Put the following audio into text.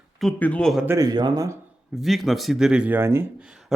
Тут підлога дерев'яна, вікна всі дерев'яні.